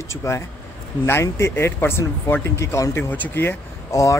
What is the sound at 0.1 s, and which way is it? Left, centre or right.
Speech, left.